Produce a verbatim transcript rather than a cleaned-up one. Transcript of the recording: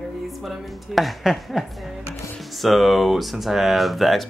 Is what I'm into. So since I have the